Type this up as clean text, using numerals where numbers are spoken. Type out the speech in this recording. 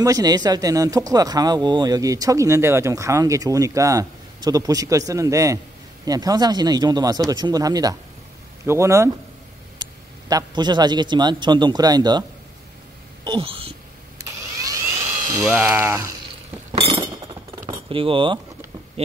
머신 AS 할 때는 토크가 강하고 여기 척 있는 데가 좀 강한 게 좋으니까 저도 보쉬 걸 쓰는데 그냥 평상시는 이 정도만 써도 충분합니다. 요거는 딱 보셔서 아시겠지만 전동 그라인더. 우와. 그리고